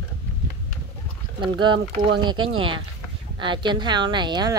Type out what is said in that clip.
Mình gom cua nghe cả nhà. Trên thau này á.